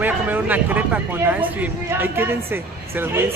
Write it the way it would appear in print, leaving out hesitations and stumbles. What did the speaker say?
Voy a comer una crepa con ice cream. Ahí quédense, se los voy a